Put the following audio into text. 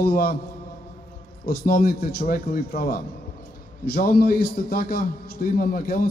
Основните човекови права. Жално е исто така што има Македонци.